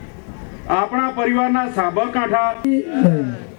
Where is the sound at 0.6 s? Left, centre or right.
Right.